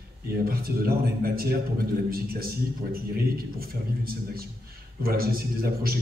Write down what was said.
Et à partir de là, on a une matière pour mettre de la musique classique, pour être lyrique et pour faire vivre une scène d'action. Voilà, j'ai essayé de les approcher.